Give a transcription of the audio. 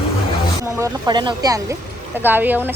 मुंबईवरून फळे नव्हती आणली, तर गावी येऊन.